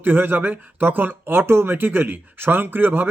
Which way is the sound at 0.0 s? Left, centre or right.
Right.